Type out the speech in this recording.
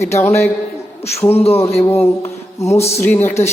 এটা অনেক সুন্দর এবং মসৃণ একটা।